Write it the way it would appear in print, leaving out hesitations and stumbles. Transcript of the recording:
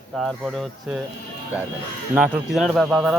তারপরে হচ্ছে নাটোর কি জানার বাজার।